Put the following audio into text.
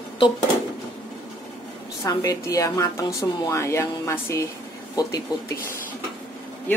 Tutup sampai dia matang semua yang masih putih-putih.